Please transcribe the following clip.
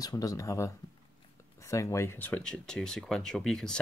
This one doesn't have a thing where you can switch it to sequential, but you can set